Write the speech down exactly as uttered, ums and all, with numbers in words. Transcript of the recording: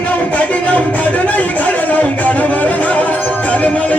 கடினம் கருணை கடலம் கணவரனா கருமலை.